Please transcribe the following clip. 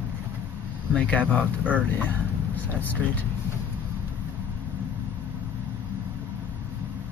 May gap out early, side street.